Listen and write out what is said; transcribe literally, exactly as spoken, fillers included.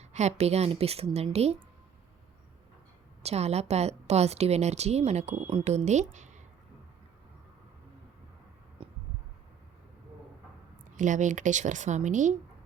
హ్యాపీగా అనిపిస్తుందండి. చాలా పా పాజిటివ్ ఎనర్జీ మనకు ఉంటుంది. ఇలా వెంకటేశ్వర స్వామిని.